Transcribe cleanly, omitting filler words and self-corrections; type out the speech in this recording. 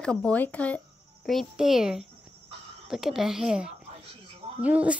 A boy cut right there. Look at the hair. You.